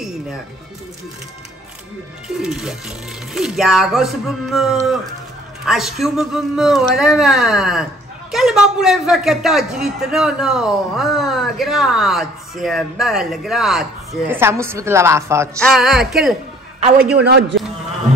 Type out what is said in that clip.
Piglia, piglia, cosa per me, 'a schiuma per me, veramente. Che le ma voleva fare che oggi? Detto no, no, ah, grazie, bella, grazie. Questa mousse per lavare la faccia. Ah, che la voglio oggi.